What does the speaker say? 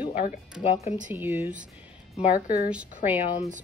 You are welcome to use markers, crayons,